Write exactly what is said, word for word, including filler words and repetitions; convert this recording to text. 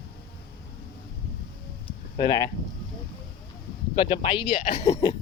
ไปไหน ก็จะไปเนี่ย